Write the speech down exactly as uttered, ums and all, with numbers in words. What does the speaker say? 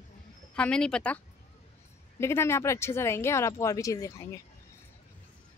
हमें नहीं पता, लेकिन हम यहाँ पर अच्छे से रहेंगे और आपको और भी चीज़ दिखाएंगे।